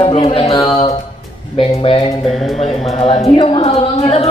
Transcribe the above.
Belum kenal Beng Beng, Beng Beng masih mahalan. Iya, mahal banget. Kita.